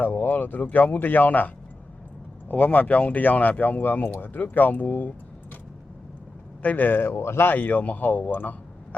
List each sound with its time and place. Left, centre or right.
0.0 s speech: left
6.6 s speech: left
7.5 s speech: left